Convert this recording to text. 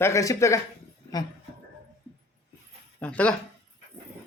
ತಗ, ಕರ್ಶಿಪ್ ತಗ. ಹಾಂ ಹಾಂ, ತಗ.